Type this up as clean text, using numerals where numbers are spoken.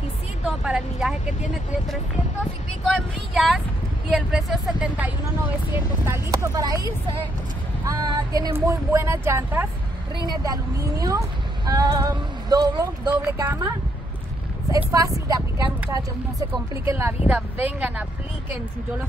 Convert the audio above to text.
Requisito para el millaje que tiene, tiene 300 y pico de millas y el precio es 71,900. Está listo para irse. Tiene muy buenas llantas, rines de aluminio, doble cama. Es fácil de aplicar, muchachos, no se compliquen la vida, vengan, apliquen. Yo los